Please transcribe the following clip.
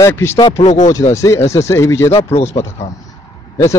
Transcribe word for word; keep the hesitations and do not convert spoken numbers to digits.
백피시다 블로그 지다시 에스에스에이비제다 블로그스팟닷컴.